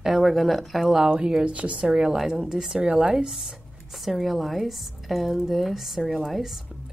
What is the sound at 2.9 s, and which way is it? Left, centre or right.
A woman's voice, centre.